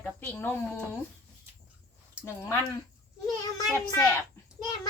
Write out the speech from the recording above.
กับปิ้งนมหมู หนึ่งมัน แซ่บแซ่บ แม่